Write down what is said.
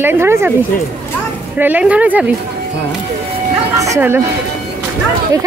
Line ধরে যাবি? Rail line ধরে যাবি? চলো।